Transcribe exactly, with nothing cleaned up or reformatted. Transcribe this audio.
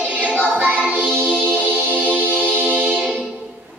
Веков. Аминь.